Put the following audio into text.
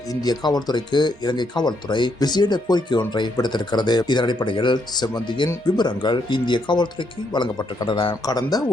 இந்திய காவல்துறைக்கு இலங்கை காவல்துறை விசேட கோரிக்கை ஒன்றை விடுத்திருக்கிறது. இதன் அடிப்படையில் செவ்வந்தியின் விவரங்கள் இந்திய காவல்துறைக்கு வழங்கப்பட்டிருக்கின்றன. கடந்த